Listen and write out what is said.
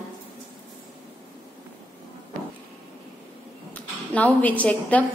Now we check the